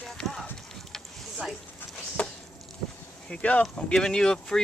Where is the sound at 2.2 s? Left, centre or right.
Centre.